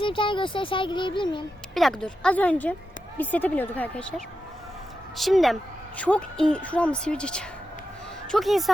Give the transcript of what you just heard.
Bir tane gösteri sergileyebilir miyim? Bir dakika dur. Az önce bisiklete biniyorduk arkadaşlar. Şimdi çok şuram sivilce. Çok insan.